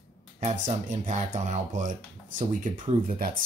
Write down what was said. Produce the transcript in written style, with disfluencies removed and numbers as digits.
have some impact on output, so we could prove that that's